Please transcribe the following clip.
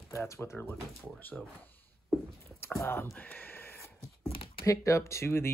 That's what they're looking for. So, picked up two of